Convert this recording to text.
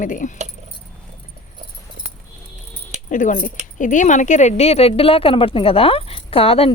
ఇదిగోండి, ఇది మనకి రెడ్లా కనబడుతుంది కదా, కాదండి.